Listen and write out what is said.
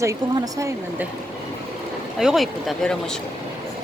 이쁜 거 하나 사야 했는데. 아, 요거 이쁘다. 베라모시고.